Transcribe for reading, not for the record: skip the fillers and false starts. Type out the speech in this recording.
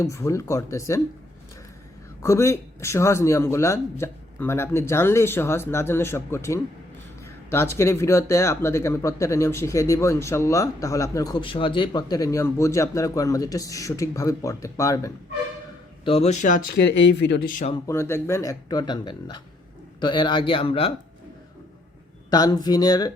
ভুল করতেছেন। খুবই সহজ নিয়মগুলা, মানে আপনি জানলেই সহজ, না জানলে সব কঠিন। তো আজকের এই ভিডিওতে আপনাদেরকে আমি প্রত্যেকটা নিয়ম শিখিয়ে দিব ইনশাল্লাহ। তাহলে আপনারা খুব সহজেই প্রত্যেকটা নিয়ম বুঝে আপনারা কোরআন মাজিদটা সঠিকভাবে পড়তে পারবেন। তো অবশ্যই আজকের এই ভিডিওটি সম্পূর্ণ দেখবেন, একটুও টানবেন না। তো এর আগে আমরা তানভিনের